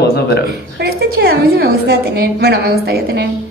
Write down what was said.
¿No? Pero está chido, a mí sí me gusta tener, bueno, me gustaría tener.